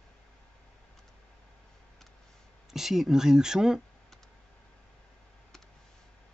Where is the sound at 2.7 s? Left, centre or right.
Centre.